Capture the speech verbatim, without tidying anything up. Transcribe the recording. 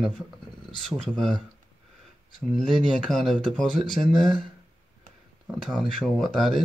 Of sort of a some linear kind of deposits in there. Not entirely sure what that is.